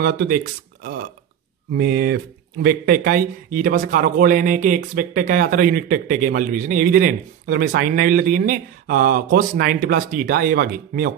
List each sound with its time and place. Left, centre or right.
0.0 s a man's voice: right
1.8 s a man's voice: right